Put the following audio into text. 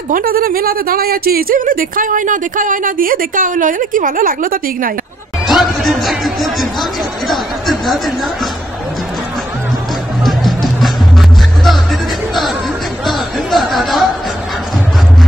ঘন্টা ধরে মেলাতে দাঁড়াই আছি, সে মানে দেখাই হয় না, দেখাই হয় না, দিয়ে দেখা হলো, কি ভালো লাগলো তা ঠিক নাই।